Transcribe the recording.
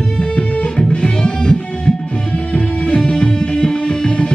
(no speech)